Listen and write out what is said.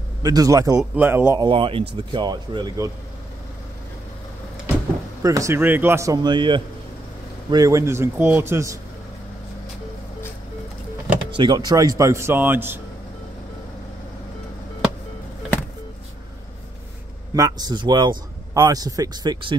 It does let a lot of light into the car, it's really good. Privacy rear glass on the rear windows and quarters. So you've got trays both sides. Mats as well. Isofix fixings.